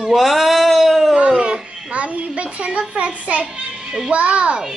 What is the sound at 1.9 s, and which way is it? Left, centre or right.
A child's voice, right.